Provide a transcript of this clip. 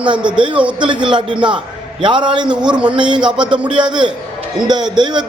இந்த தெய்வ ஒத்துழைப்பு இல்லாட்டின்னா யாராலையும் இந்த ஊர் மண்ணையும் காப்பாற்ற முடியாது. இந்த தெய்வ.